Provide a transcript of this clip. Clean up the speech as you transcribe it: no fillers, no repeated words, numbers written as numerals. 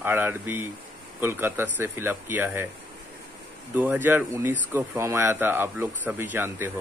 RRB Kolkata से fill up किया है। 2019 को फॉर्म आया था, आप लोग सभी जानते हो।